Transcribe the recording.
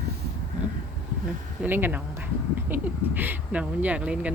เล่นกับน้องไป น้องมันอยากเล่นกับ